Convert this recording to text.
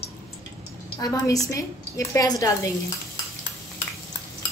अब हम इसमें ये प्याज डाल देंगे।